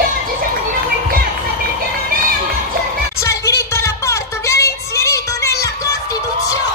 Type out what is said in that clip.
Oggi siamo di nuovo in piazza perché non è una giornata. Il diritto all'aborto viene inserito nella Costituzione.